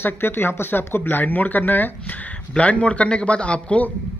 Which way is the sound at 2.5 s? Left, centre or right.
Left.